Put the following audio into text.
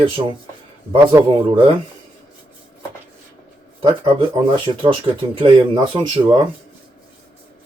Pierwszą bazową rurę, tak aby ona się troszkę tym klejem nasączyła.